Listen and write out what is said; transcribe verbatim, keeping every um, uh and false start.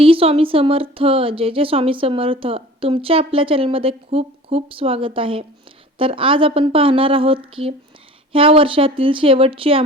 श्री स्वामी समर्थ, जय जय स्वामी समर्थ. तुमच्या आपल्या चॅनलमध्ये खूप खूप स्वागत आहे. तर आज आपण पाहणार आहोत की ह्या वर्षातील शेवटची.